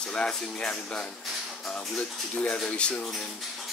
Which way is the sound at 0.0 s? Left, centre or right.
Centre.